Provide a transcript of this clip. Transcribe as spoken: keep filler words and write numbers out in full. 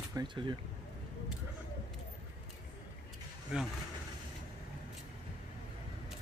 Connected here. Yeah.